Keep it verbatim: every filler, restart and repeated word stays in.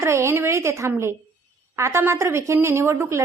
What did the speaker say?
ऐनवेळी ते थांबले. आता मात्र विखेंनी निवडणूक.